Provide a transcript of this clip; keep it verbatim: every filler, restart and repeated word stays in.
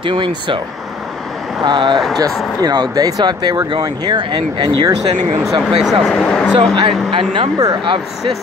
Doing so. Uh, just, you know, they thought they were going here and, and you're sending them someplace else. So a, a number of systems.